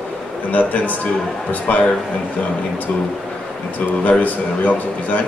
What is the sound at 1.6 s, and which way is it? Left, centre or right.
Speech, left.